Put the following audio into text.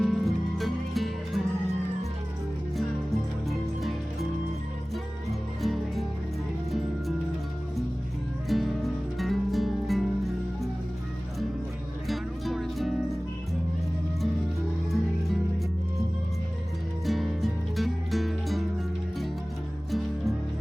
দারুণ করেছে।